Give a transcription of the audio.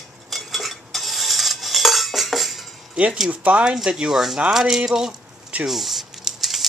If you find that you are not able to